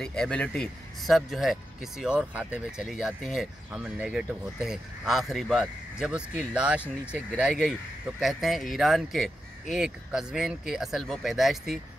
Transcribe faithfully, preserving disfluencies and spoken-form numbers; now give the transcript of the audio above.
Ability सब जो है किसी और खाते में चली जाती है, हम नेगेटिव होते हैं। आखिरी बात, जब उसकी लाश नीचे गिराई गई तो कहते हैं ईरान के एक कज़वेन के असल वो पैदाइश थी।